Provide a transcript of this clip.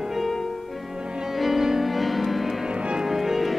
(no speech)